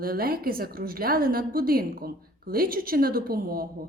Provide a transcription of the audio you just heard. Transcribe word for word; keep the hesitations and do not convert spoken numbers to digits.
Лелеки закружляли над будинком, кличучи на допомогу.